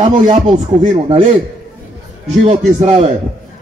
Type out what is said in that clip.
Само ябълско вино, нали? Живот и здраве!